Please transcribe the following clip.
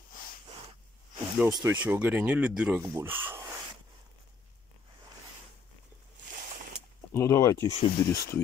Для устойчивого горения или дырок больше. Ну, давайте еще бересту.